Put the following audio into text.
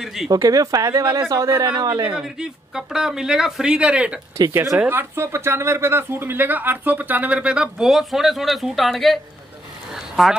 Okay भैया, फायदे वाले सौदे रहने वाले हैं। वीर जी, कपड़ा मिलेगा फ्री दे रेट। ठीक है सर। 895 रुपए का सूट मिलेगा, 895 रुपए का। बहुत सोहने सोहने सूट आएंगे।